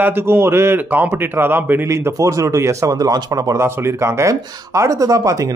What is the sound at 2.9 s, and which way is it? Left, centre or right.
Speech, right.